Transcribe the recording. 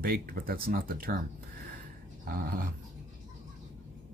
Baked, but that's not the term.